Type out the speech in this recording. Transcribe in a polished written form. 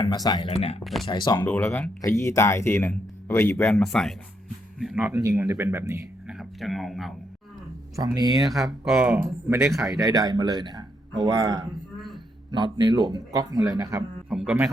มาใส่แล้วเนี่ยไปใช้ส่องดูแล้วก็ขยี้ตายทีหนึ่งก็ไปหยิบแว่นมาใส่ เนี่ยน็อตจริงๆมันจะเป็นแบบนี้นะครับ จะเงาเงา ฝั่งนี้นะครับก็ไม่ได้ไขใดๆมาเลยนะฮะเพราะว่า น็อตนี้หลวมก๊อกมาเลยนะครับ ผมก็ไม่